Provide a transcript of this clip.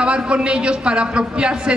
Acabar con ellos para apropiarse.